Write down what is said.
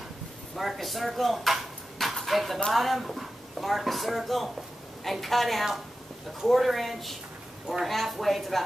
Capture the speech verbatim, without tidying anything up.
Mark a circle, take the bottom, mark a circle, and cut out a quarter inch or halfway, it's about.